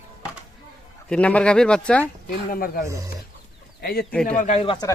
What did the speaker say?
3 নম্বর গাভীর বাচ্চা। 3 নম্বর গাভীর বাচ্চা। এই যে 3 নম্বর গাভীর বাচ্চাটা।